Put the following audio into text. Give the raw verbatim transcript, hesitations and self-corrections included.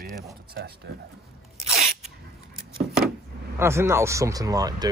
Be able to test it. I think that'll something like do.